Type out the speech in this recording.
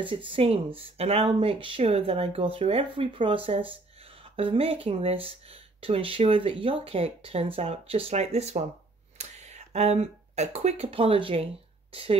As it seems, and I'll make sure that I go through every process of making this to ensure that your cake turns out just like this one. A quick apology to